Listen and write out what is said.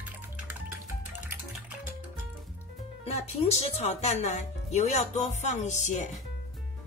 那平时炒蛋呢，油要多放一些。